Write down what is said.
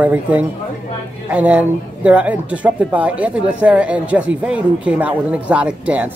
Everything. And then they're disrupted by Anthony Lacerra and Jesse Vane, who came out with an exotic dance.